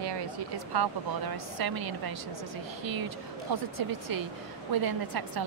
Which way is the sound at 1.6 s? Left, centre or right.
Right.